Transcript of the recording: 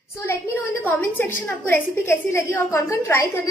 So let me know in the comment section आपको recipe कैसी लगी और कौन कौन ट्राई करने।